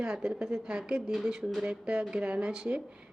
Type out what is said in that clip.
হাতের কাছে থাকে, দিলে সুন্দর একটা ঘ্রাণ আসে।